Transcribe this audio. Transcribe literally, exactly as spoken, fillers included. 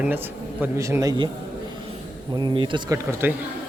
काढण्यास परमिशन नाही आहे, म्हणून मी इथंच कट करतो आहे.